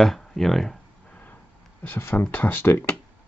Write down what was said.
You know, it's a fantastic.